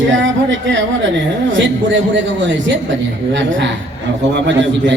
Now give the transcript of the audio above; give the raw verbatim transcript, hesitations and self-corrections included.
ยพอได้แก้ว่าได้เนี่ย เซ็นผู้ใดผู้ใดก็บ่ให้เซ็นบัดนี้ร้านค้า เอาเขาว่ามาจาก สิไป